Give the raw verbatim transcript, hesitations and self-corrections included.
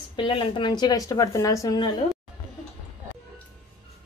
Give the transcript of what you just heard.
పిల్లలు ఎంత మంచిగా ఇష్టపడుతున్నారు సున్నాలు.